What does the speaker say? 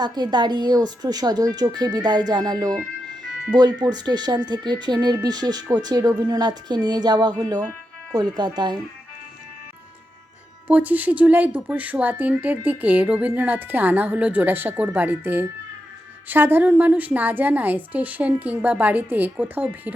তাকে দাঁড়িয়ে অশ্রুসজল চোখে বিদায় জানালো। বোলপুর স্টেশন থেকে ট্রেনের বিশেষ কোচে রবীন্দ্রনাথকে নিয়ে যাওয়া হলো কলকাতায়। 25শে জুলাই দুপুর 3:15-র দিকে রবীন্দ্রনাথকে আনা হলো জোড়াসাঁকোর বাড়িতে। সাধারণ মানুষ না জানায় স্টেশন কিংবা বাড়িতে কোথাও ভিড়।